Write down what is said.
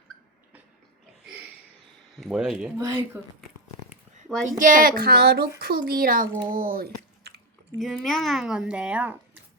뭐야 이게? 뭐야 이거? 이게 가루쿡이라고 유명한 건데요.